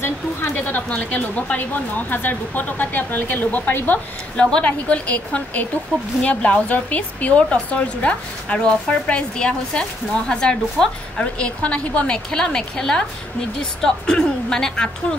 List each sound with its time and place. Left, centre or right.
0.7 s a woman's voice: left
4.4 s a woman's voice: centre